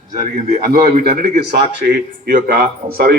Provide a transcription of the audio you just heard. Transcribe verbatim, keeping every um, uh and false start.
జరిగింది. అందువల్ల వీటన్నిటికీ సాక్షి ఈ యొక్క సరయూ.